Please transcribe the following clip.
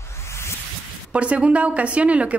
Por segunda ocasión en lo que